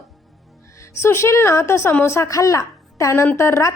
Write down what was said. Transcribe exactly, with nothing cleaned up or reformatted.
सुशीलनं तो समोसा खाल्ला. त्यानंतर रात्री.